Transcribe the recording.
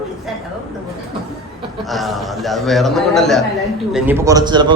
ആ അല്ല, അത് വേറെ ഒന്നും കൊണ്ടല്ല. ഇനിയിപ്പോ കുറച്ച് ചിലപ്പോ.